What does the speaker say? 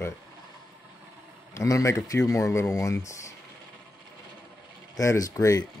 But I'm going to make a few more little ones. That is great.